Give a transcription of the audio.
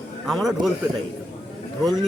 আমরা ঢোল পেটাই না, ঢোল।